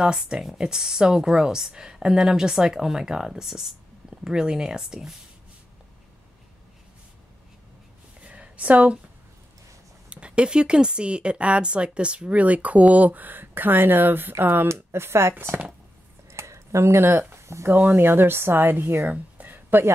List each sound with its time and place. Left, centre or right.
0.0 s speech: centre
8.2 s a sound: right
10.0 s speech: right
14.7 s speech: right
16.3 s a sound: right
17.6 s speech: right